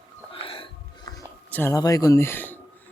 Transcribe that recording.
చాలా పైకి ఉంది.